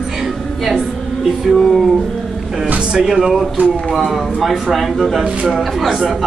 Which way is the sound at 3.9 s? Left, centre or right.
Centre.